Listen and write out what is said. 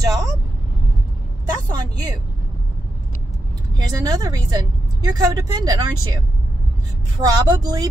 Job? That's on you. Here's another reason. You're codependent, aren't you? Probably.